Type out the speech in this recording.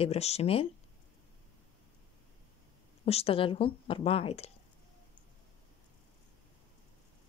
الإبرة الشمال واشتغلهم 4 عدل.